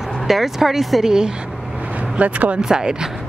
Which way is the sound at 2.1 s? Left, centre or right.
Right.